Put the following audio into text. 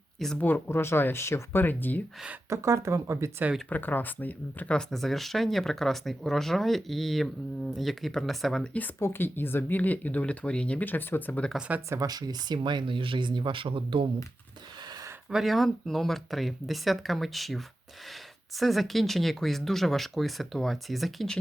І сбор урожая ще впереди, то карти вам обіцяють прекрасне, прекрасне завершення, прекрасний урожай, і який принесе вам і спокій, і изобилие, і удовлетворення. Більше всього це буде касатися вашої сімейної житті, вашого дому. Варіант номер 3. Десятка мечів. Це закінчення якоїсь дуже важкої ситуації, закінчення.